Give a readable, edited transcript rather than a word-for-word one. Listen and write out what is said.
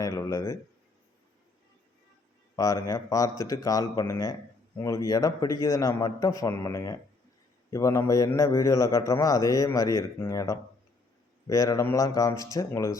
உள்ளது. பாருங்கள், பார்த்துட்டு கால் பண்ணுங்கள். உங்களுக்கு இடம் பிடிக்குதுன்னா மட்டும் ஃபோன் பண்ணுங்கள். இப்போ நம்ம என்ன வீடியோவில் காட்டுறோமோ அதே மாதிரி இருக்குங்க இடம். வேறு இடமெல்லாம் காமிச்சிட்டு உங்களுக்கு.